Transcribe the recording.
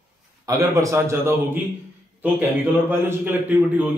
अगर बरसात ज्यादा होगी तो केमिकल और बायोलॉजिकल एक्टिविटी होगी।